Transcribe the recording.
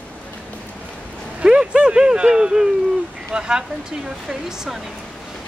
What happened to your face, honey?